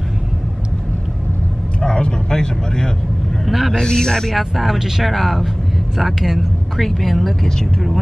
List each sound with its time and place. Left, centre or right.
1.8 s vehicle: left
3.4 s speech: centre
3.7 s a man's voice: left
4.4 s speech: centre
6.8 s speech: centre